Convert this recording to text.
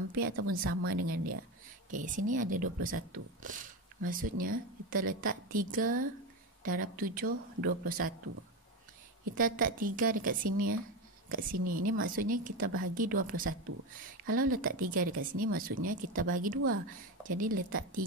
Hampir ataupun sama dengan dia. Okey, sini ada 21. Maksudnya kita letak 3 darab 7, 21. Kita letak 3 dekat sini ya. Kat sini. Ini maksudnya kita bahagi 21. Kalau letak 3 dekat sini, maksudnya kita bahagi 2. Jadi letak